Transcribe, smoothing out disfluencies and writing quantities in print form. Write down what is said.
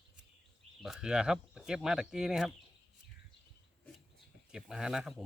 บะเขือครับเก็บมาตะกี้นี่ครับ เก็บมานะครับผม